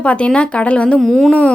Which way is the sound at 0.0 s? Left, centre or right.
Left.